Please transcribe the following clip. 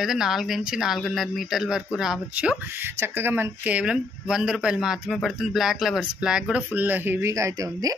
4 నుంచి 4.5 మీటర్ల వరకు రావచ్చు. చక్కగా మనకి కేవలం 100 రూపాయలు మాత్రమే పడుతుంది. Black lovers, black కూడా ఫుల్ హెవీగా అయితే ఉంది.